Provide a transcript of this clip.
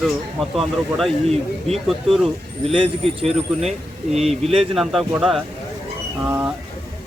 మొత్తం అందరూ కూడా ఈ బి కొత్తూరు విలేజ్కి చేరుకుని ఈ విలేజ్ని అంతా కూడా.